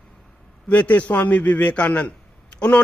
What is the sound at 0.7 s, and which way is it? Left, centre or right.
A man's voice, left.